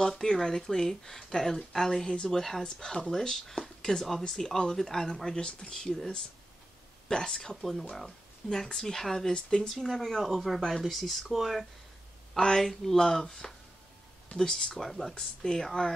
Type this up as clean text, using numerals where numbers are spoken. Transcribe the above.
Theoretically, that Ali Hazelwood has published, because obviously Olive and Adam are just the cutest, best couple in the world. Next we have is Things We Never Got Over by Lucy Score. I love Lucy Score books. They are